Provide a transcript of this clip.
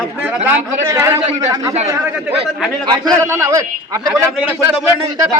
আপনারা না, না, ওয়েট। আপনি বলেন পুলিশ আসলে খুলতে।